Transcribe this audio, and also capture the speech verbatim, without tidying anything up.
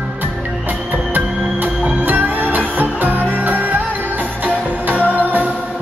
Now you're just somebody that I used to know.